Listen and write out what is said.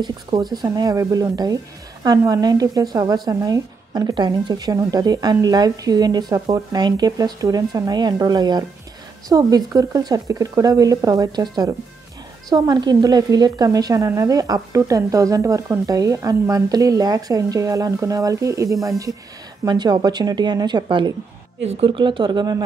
6 courses అనేవి available ఉంటాయి. And 190+ hours అనేవి మనకి ట్రైనింగ్ సెక్షన్ ఉంటుంది. And live Q&A support, 9K+ students అనేవి ఎన్రోల్ అయ్యారు. సో బిజ్గురుకుల్ సర్టిఫికేట్ కూడా వీళ్ళు ప్రొవైడ్ చేస్తారు. సో మనకి ఇందులో అఫిలియేట్ కమిషన్ అనేది అప్ టు 10,000 వరకు ఉంటాయి. And monthly lakhs earn చేయాలనుకునే వాళ్ళకి ఇది మంచి మంచి ఆపర్చునిటీ అనే చెప్పాలి. బిజ్గురుకుల త్వరగా మేము.